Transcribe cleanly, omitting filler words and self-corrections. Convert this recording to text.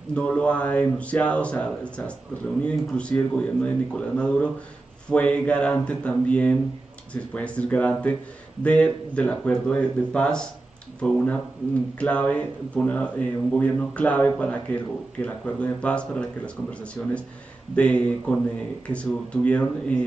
No lo ha denunciado, se ha reunido, inclusive el gobierno de Nicolás Maduro fue garante también, si se puede decir garante, del acuerdo de paz. Fue un gobierno clave para que el acuerdo de paz, para que las conversaciones que se tuvieron.